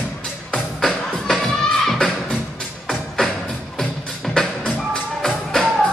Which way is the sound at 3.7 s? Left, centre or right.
Centre.